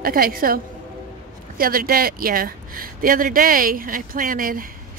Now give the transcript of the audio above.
Okay, so the other day I planted